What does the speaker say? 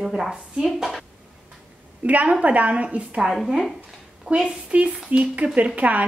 Grassi, grano padano in scaglie, questi stick per cani.